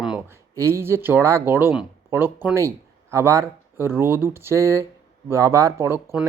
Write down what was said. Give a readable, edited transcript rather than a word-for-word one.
এই যে চড়া গরম, পরক্ষণেই আবার রোদ উঠছে, আবার পরক্ষণে।